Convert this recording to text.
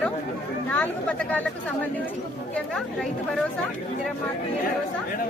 నాలుగు పథకాలకు సంబంధించి ముఖ్యంగా రైతు భరోసా, ఇందిరమ్మ ఆత్మీయ భరోసా,